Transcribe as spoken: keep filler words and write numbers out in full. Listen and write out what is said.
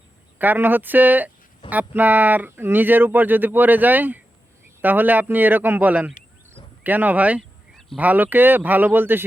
কারণ হচ্ছে আপনার নিজের উপর যদি পড়ে যায় তাহলে আপনি এরকম বলেন কেন ভাই? ভালোকে ভালো বলতে।